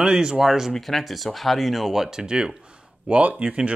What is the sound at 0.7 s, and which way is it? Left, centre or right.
Speech, centre.